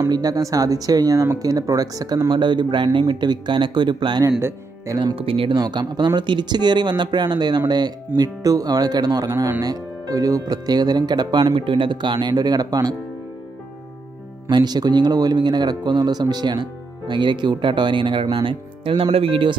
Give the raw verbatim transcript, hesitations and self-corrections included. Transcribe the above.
Complete ആക്കാൻ സാധിച്ചു കഴിഞ്ഞാൽ നമുക്ക് ഇതിന്റെ പ്രൊഡക്ട്സൊക്കെ നമ്മുടെ ഒരു ബ്രാൻഡ് നെയിം ഇട്ട് വിൽക്കാനൊക്കെ ഒരു പ്ലാൻ ഉണ്ട്. എന്തായാലും നമുക്ക് പിന്നീട് നോക്കാം. അപ്പോൾ നമ്മൾ തിരിച്ച് കയറി വന്നപ്പോഴാണ് എന്താ നമ്മുടെ മിട്ടു അവിടെ കിടന്ന് ഉറങ്ങണ കാണുന്നത്. ഒരു പ്രത്യേകതരം കിടപ്പാണ് മിട്ടുവിന്റെ, അത് കാണേണ്ട ഒരു കിടപ്പാണ്. മനുഷ്യ കുഞ്ഞുങ്ങൾ പോലും ഇങ്ങനെ കിടക്കുമോ എന്നുള്ളത് സംശയമാണ്. ഭയങ്കര ക്യൂട്ടാട്ടോ അവനിങ്ങനെ കിടക്കണതാണ്. എന്തായാലും നമ്മുടെ വീഡിയോസ്.